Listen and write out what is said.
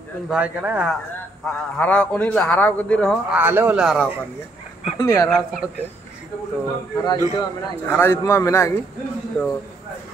ᱤᱧ ᱵᱷᱟᱭ ᱠᱟᱱᱟᱭ, ᱦᱟᱨᱟ, ᱩᱱᱤ ᱞᱮ ᱦᱟᱨᱟᱣ ᱠᱮᱫᱮ ᱨᱮᱦᱚᱸ ᱟᱞᱮ ᱦᱚᱸᱞᱮ ᱦᱟᱨᱟᱣ ᱠᱟᱱ ᱜᱮᱭᱟ ᱩᱱᱤ ᱦᱟᱨᱟᱣ ᱥᱟᱶᱛᱮ᱾ ᱛᱚ ᱦᱟᱨᱟ ᱡᱤᱛᱟᱹᱣ ᱢᱟ ᱢᱮᱱᱟᱜ ᱜᱮ᱾ ᱦᱟᱨᱟ ᱡᱤᱛᱟᱹᱣ ᱢᱟ ᱢᱮᱱᱟᱜ ᱜᱮ᱾ ᱛᱚ।